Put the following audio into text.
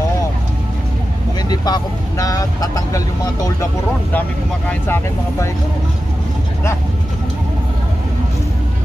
Oo. Kung hindi pa ako natatanggal yung mga tolda ko ron, dami kumakain sa akin mga biker. Na.